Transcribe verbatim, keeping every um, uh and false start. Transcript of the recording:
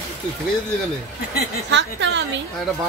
তুই থেকে যেতি এখানে? থাকতাম আমি। একটা।